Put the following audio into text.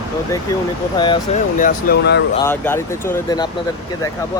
তো দেখি উনি কোথায় আছে, উনি আসলে ওনার গাড়িতে চড়ে দেন আপনাদেরকে দেখাবো।